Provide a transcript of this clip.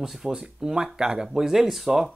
Como se fosse uma carga, pois ele só